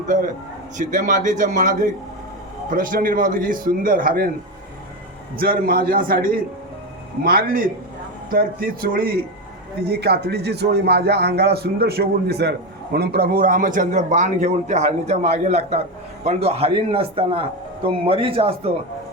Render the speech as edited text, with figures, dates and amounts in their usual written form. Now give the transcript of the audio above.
तर सीतामातेच्या मनात एक प्रश्न निर्माण होतो की सुंदर हरिण जर माझ्यासाठी मारली तर ती चोळी, तिची कातडीची चोळी माझ्या अंगाला सुंदर शोभून दिसेल. म्हणून प्रभू रामचंद्र बाण घेऊन त्या हरणीच्या मागे लागतात. पण तो हरिण नसताना तो मरीच असतो.